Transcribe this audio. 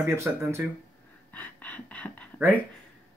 I be upset then too? Ready?